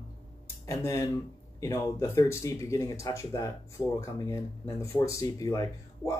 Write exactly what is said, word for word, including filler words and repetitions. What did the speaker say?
And then, you know, the third steep, you're getting a touch of that floral coming in. And then the fourth steep, you're like, whoa,